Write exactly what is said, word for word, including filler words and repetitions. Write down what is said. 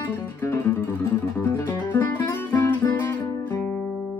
(no speech)